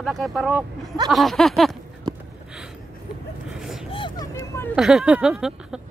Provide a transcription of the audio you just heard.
Na kay Parok.